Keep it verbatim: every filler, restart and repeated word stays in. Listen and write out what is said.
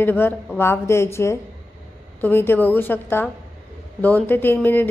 मिनिटभर वाफ द्यायची आहे. तुम्ही इथे बघू शकता, दोन ते तीन मिनिट.